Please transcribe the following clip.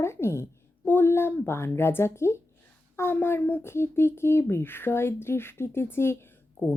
নেই, বললাম বানরাজাকে। আমার মুখের দিকে বিস্ময়ের দৃষ্টিতে যে কোন।